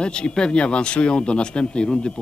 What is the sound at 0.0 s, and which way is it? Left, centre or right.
A man's voice, centre.